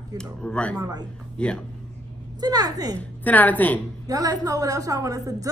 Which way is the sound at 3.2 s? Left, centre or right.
Left.